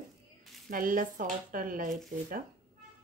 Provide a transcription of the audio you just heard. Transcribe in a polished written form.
நல்ல soft and light வெயிட்டாக.